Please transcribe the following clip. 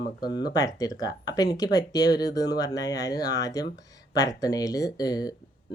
നമുക്കൊന്ന് പരത്തിയെടുക്കാം. അപ്പോൾ എനിക്ക് പറ്റിയ ഒരു ഇതെന്ന് പറഞ്ഞാൽ ഞാൻ ആദ്യം പരത്തണേൽ.